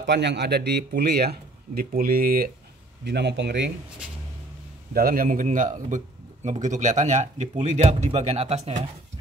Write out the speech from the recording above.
Yang ada di puli ya, di puli dinamo pengering dalam ya, mungkin nggak begitu kelihatan ya, di puli dia di bagian atasnya ya.